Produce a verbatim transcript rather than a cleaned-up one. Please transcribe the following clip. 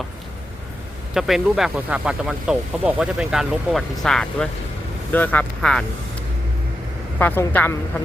จะเป็นรูปแบบของสถาปัตย์ตะวันตก เขาบอกว่าจะเป็นการลบประวัติศาสตร์ด้วย ด้วยครับ ผ่าน ความทรงจำทำ